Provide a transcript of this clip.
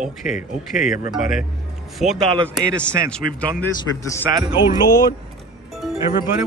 Okay, everybody. $4.80. We've done this. We've decided. Oh, Lord. Everybody.